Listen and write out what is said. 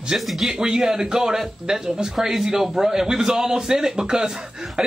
Just to get where you had to go. That was crazy though, bro. And we was almost in it because I